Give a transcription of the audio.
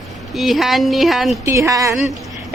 Ihan Nihan Tihan.